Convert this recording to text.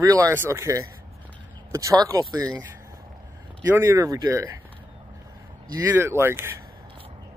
Realized, okay, the charcoal thing, you don't eat it every day. You eat it like